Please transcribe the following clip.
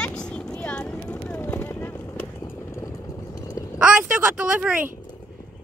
Oh, I still got delivery.